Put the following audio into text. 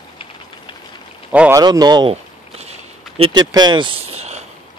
Oh, I don't know. It depends.